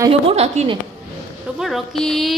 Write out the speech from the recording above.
Robot Rocky này. Robot Rocky.